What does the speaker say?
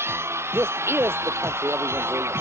This is the country everyone dreams.